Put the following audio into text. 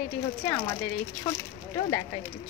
এটি হচ্ছে আমাদের এই ছোট্ট দেখা একটি।